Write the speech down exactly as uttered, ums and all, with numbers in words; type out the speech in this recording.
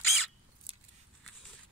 (no speech)